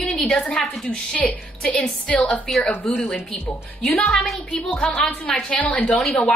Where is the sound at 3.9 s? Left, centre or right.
Left.